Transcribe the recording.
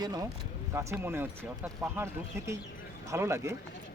যেন কাছে মনে হচ্ছে, অর্থাৎ পাহাড় দূর থেকেই ভালো লাগে।